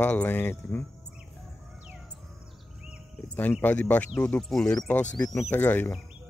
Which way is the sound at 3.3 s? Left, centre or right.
Left.